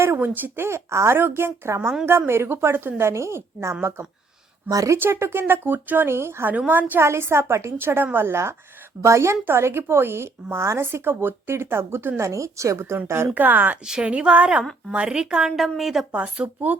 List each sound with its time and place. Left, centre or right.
0.2 s speech: right
1.2 s speech: right
1.6 s speech: right
4.7 s speech: right
4.9 s speech: right
6.5 s speech: right
7.0 s speech: right
13.3 s speech: right
13.8 s speech: centre
14.6 s a woman's voice: centre
14.9 s a woman's voice: centre
16.1 s speech: right